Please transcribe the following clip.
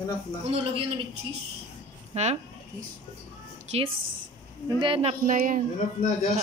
Enough na. Ano, lagyan ulit cheese? Ha? Cheese? Cheese? Hindi, enough na yan. Enough na, just.